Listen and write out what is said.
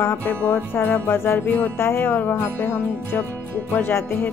वहाँ पे बहुत सारा बाजार भी होता है और वहाँ पे हम जब ऊपर जाते हैं।